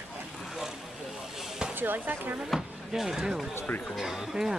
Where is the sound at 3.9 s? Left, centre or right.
Centre.